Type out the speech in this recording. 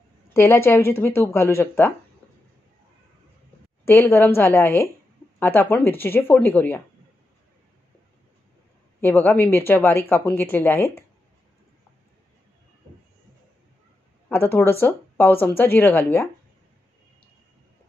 तेलाच्या ऐवजी तुम्ही तूप घालू शकता. तेल गरम झालं आहे. आता आपण मिरचीची फोडणी करूया. हे बघा, मी मिरच्या बारीक कापून घेतलेल्या आहेत. आता थोडंसं पाव चमचा जिरं घालूया.